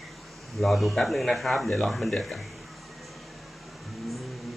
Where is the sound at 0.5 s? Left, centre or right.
Centre.